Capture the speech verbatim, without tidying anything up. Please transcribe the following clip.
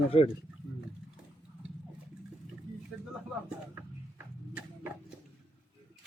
Ready.